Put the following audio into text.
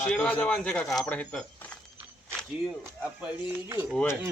શેડવા જવાનું છે કાકા આપણે હેતર. જીવ આ પડી ગયું. ઓવે.